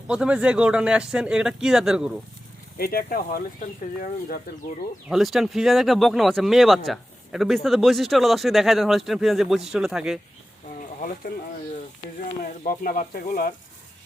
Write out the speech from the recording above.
প্রথমে যে গরুটা নিয়ে আসছেন এটা কি জাতের গরু? এটা একটা হলস্টাইন ফ্রিজিয়ান জাতের গরু। হলস্টাইন ফ্রিজিয়ান একটা বকনা বাচ্চা, মেয়ে বাচ্চা। একটু বিস্তারিত বৈশিষ্ট্যগুলো দর্শক দেখাই দেন, হলস্টাইন ফ্রিজিয়ান যে বৈশিষ্ট্যগুলো থাকে। হলস্টাইন ফ্রিজিয়ানের বকনা বাচ্চাগুলার।